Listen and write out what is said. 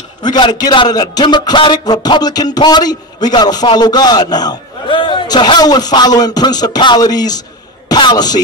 We got to get out of the Democratic Republican Party. We got to follow God now. To hell with following principalities, palaces.